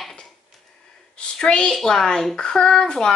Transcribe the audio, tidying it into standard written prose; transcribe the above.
Straight line, curved line.